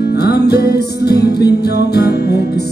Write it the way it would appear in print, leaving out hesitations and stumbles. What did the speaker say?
I'm better sleeping on my own, 'cause